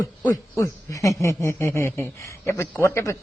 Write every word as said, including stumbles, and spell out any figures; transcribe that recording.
อุ้ยอุ้ย อย่าไปกดอย่าไป